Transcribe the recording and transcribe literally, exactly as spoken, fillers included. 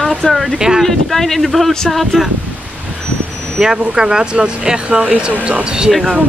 Water, de koeien die bijna in de boot zaten. Ja, ja, Broek aan Waterland is echt wel iets om te adviseren. Ik vond